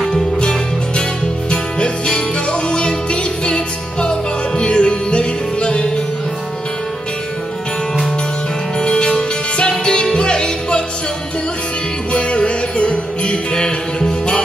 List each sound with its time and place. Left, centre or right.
0.1 s music: left
8.7 s music: left
12.1 s music: left